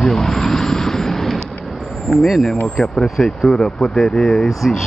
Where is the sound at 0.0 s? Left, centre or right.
Centre.